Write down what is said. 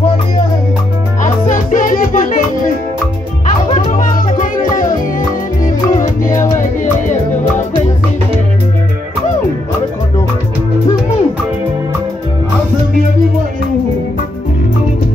Asɛm bi ani bɔne. Akɔnɔ akɔda gya ne duro deɛ wɔde yɛ me wɔ akwanti. Ɔrekɔ do. Move. Asɛm bi ani bɔne.